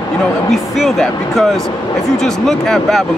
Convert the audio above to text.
You know, and we feel that because if you just look at Babylon,